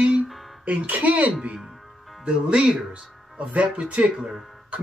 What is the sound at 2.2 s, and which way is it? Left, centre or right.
Speech, right.